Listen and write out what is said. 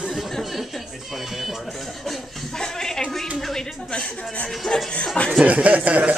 A 20-minute bar check. By the way, Eileen really did bust about a heart attack.